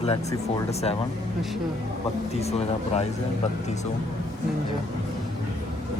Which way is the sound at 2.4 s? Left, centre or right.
Centre.